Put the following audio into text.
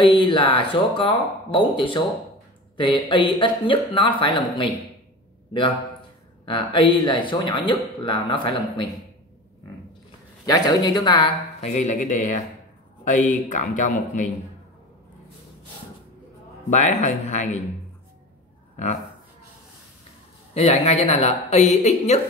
Y là số có 4 chữ số thì y ít nhất nó phải là 1000, được không? Y là số nhỏ nhất là nó phải là 1000. Giả sử như chúng ta phải ghi lại cái đề y cộng cho 1000 bé hơn 2000. Đó. Như vậy ngay chỗ này là y ít nhất.